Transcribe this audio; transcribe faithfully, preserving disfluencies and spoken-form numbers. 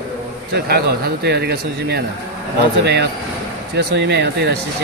这个卡口它是对着这个送气面的，然后这边要这个送气面要对着吸气。